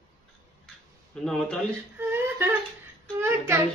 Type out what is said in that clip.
እና መጣልሽ። በቃ።